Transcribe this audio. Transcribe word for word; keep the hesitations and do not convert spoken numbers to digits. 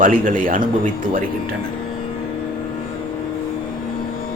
வலிகளை அனுபவித்து வருகின்றனர்.